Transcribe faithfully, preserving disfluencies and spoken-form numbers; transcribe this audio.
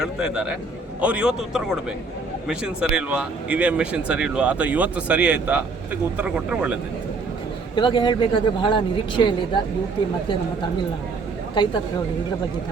ಹೇಳ್ತಾ ಇದ್ದಾರೆ. ಅವ್ರು ಇವತ್ತು ಉತ್ತರ ಕೊಡಬೇಕು. ಮೆಷಿನ್ ಸರಿ ಇಲ್ವಾ, E V M machine ಸರಿ ಇಲ್ವಾ, ಅಥವಾ ಇವತ್ತು ಸರಿ ಆಯ್ತಾ, ಅದಕ್ಕೆ ಉತ್ತರ ಕೊಟ್ಟರೆ ಒಳ್ಳೇದಿತ್ತು. ಇವಾಗ ಹೇಳಬೇಕಾದ್ರೆ ಬಹಳ ನಿರೀಕ್ಷೆಯಲ್ಲಿದ್ದ ಯು ಪಿ ಮತ್ತು ನಮ್ಮ ತಮಿಳುನಾಡು ಕೈ ತಪ್ಪಿ ಹೋಗಿದೆ. ಇದರ ಬಗ್ಗೆ.